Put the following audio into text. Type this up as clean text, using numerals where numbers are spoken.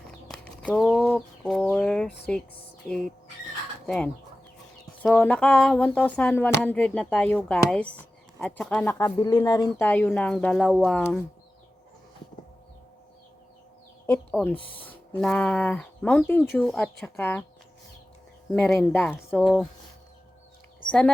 2, 4, 6, 8, 10. So, naka 1,100 na tayo, guys. At saka nakabili na rin tayo ng dalawang 8 ounce na Mountain Dew at saka Mirinda. So, sana.